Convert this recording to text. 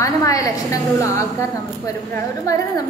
സമാനമായ ലക്ഷണങ്ങളുള്ള ആൾക്കാർ നമുക്ക് വരുമ്പോഴാണ് ഒരു മരുന്ന് നമ്മൾ.